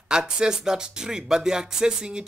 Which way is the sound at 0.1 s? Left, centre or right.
Centre.